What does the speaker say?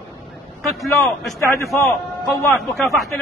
قتلوا، استهدفوا قوات مكافحة.